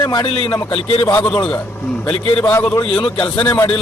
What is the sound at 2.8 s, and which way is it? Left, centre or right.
Speech, left.